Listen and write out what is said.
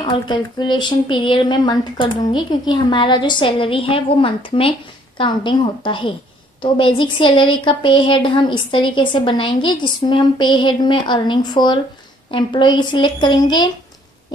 और calculation period में month कर दूंगी, क्योंकि हमारा जो सैलरी है वो मंथ में काउंटिंग होता है। तो बेसिक सैलरी का पे हेड हम इस तरीके से बनाएंगे, जिसमें हम पे हेड में earning for employ select करेंगे।